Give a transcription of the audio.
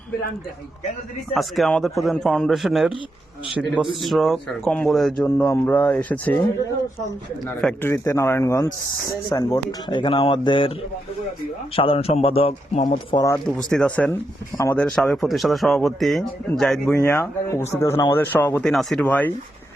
আজকে আমাদের প্রতিদান ফাউন্ডেশনের শীতবস্ত্র কম্বলের জন্য আমরা এসেছি ফ্যাক্টরিতে, নারায়ণগঞ্জ সাইনবোর্ড। এখানে আমাদের সাধারণ সম্পাদক মোহাম্মদ ফরহাদ উপস্থিত আছেন, আমাদের সাবেক প্রতিষ্ঠাতা সভাপতি জাহিদ ভুঁইয়া উপস্থিত আছেন, আমাদের সভাপতি নাসির ভাই।